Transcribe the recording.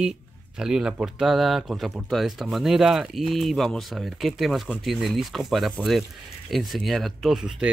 Salió en la portada, contraportada de esta manera, y vamos a ver qué temas contiene el disco para poder enseñar a todos ustedes.